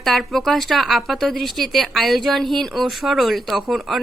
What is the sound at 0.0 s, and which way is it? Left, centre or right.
Speech, centre.